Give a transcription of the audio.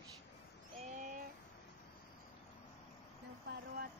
E. Nang parot.